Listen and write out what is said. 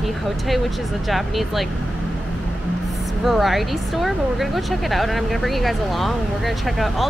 Quixote, which is a Japanese like variety store, but we're gonna go check it out and I'm gonna bring you guys along and we're gonna check out all